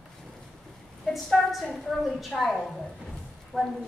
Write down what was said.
It starts in early childhood, when we